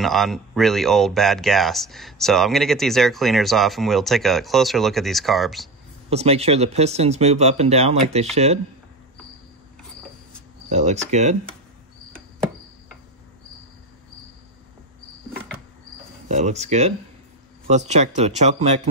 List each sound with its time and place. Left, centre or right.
0.0 s speech: centre
6.0 s speech: centre
10.7 s speech: centre
16.3 s speech: centre